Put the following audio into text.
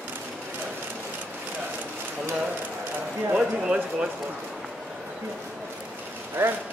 One second, one second, one second.